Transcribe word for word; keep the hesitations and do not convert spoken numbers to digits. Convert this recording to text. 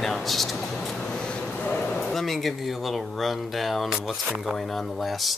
Now it's just too cold. Let me give you a little rundown of what's been going on the last